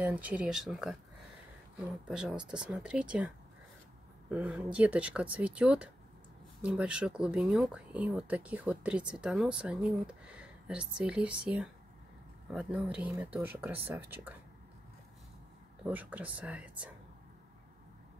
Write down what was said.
Черешенка. Вот, пожалуйста, смотрите. Деточка цветет. Небольшой клубенек. И вот таких вот три цветоноса. Они вот расцвели все в одно время. Тоже красавчик. Тоже красавица.